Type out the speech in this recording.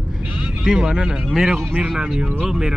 तिमी भन न, मेरो नाम यो हो, मेरो।